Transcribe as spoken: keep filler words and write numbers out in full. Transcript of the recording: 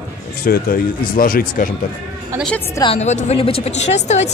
все это изложить, скажем так. А насчет стран, вот вы любите путешествовать.